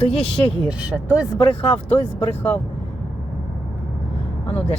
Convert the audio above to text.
Тоді ще гірше. Той збрехав, той збрехав. А ну де ж?